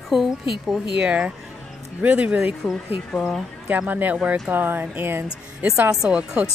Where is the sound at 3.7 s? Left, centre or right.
Right.